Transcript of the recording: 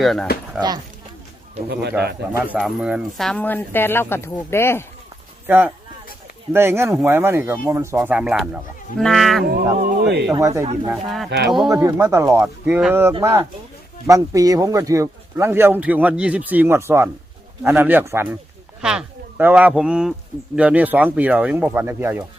อนะครับ จ้ะ สูงสุดก็ประมาณ 30,000 30,000แต่เราก็ถูกเด้ ก็ได้เงินหวยมานี่ก็ว่ามัน2-3 ล้านแล้วอะ นาน ครับแต่หวยใต้ดินนะ ครับ แล้วผมก็ถือมาตลอดถือมาบางปีผมก็ถือลังเที่ยวผมถืองวด24งวดซ้อน อันนั้นเรียกฝัน ค่ะ แต่ว่าผมเดี๋ยวนี้2 ปีเรายังบ่ฝันในเพียอยู่